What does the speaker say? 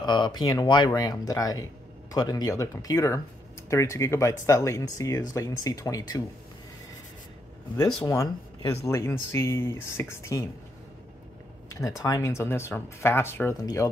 PNY RAM that I put in the other computer, 32 gigabytes, that latency is latency 22. This one is latency 16. And the timings on this are faster than the